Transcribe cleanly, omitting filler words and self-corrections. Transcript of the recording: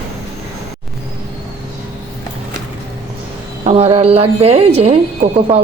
আমার আর লাগবে যে কোকো।